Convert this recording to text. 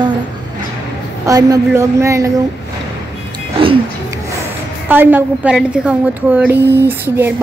आज मैं ब्लॉग बनाने लगा हूँ। आज मैं आपको पैरेट दिखाऊंगा थोड़ी सी देर।